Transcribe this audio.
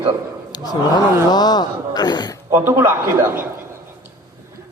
সুবহানাল্লাহ। কতগুলো আকীদা।